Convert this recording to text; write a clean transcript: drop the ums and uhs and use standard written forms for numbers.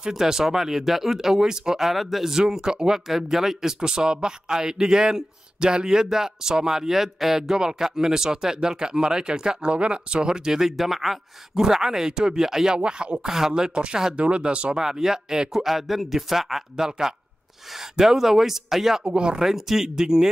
Soomaaliya Daa'uud Aweys oo aaladda Zoomka uga qayb galay isku soo bax ay dhigeen jahliyadda Soomaaliyeed ee gobolka Minnesota dalka Maraykanka, loogana soo horjeeday damaca guracan ee Etoobiya, ayaa waxa uu ka hadlay qorshaha dowladda Soomaaliya ee ku aadan difaaca dalka. Daa'uud Aweys ayaa ugu horreyntii digniin.